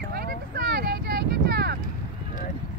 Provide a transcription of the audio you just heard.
Way to decide, AJ. Good job. Good.